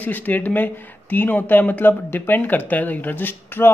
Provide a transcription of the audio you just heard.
State में 3 होता है, मतलब डिपेंड करता है। रजिस्ट्रार।